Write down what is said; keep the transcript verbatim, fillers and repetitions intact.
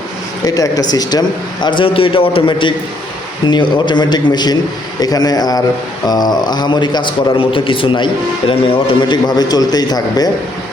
এটা একটা সিস্টেম। আর যেহেতু এটা automatic automatic machine, এখানে আর আহামরি কাজ করার মতো কিছু নাই, এটা অটোমেটিকভাবে চলতেই থাকবে।